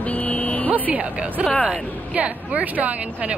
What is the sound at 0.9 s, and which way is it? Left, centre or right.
Speech, right.